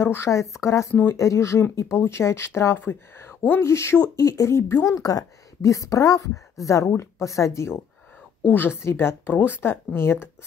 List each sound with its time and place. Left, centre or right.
0.0 s speech: left
4.8 s speech: left
8.5 s speech: left